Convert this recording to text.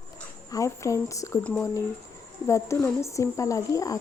Hi friends, good morning. ಇವತ್ತು ನಾನು ಸಿಂಪಲಾಗಿ.